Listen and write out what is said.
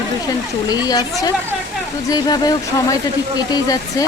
Celebration চলেই আসছে। তো যেইভাবে হোক সময়টা ঠিক কেটেই যাচ্ছে।